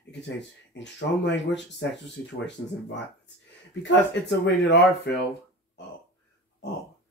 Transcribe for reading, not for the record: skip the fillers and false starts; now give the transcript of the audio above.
It contains in strong language, sexual situations, and violence. Because it's a rated R film. Oh.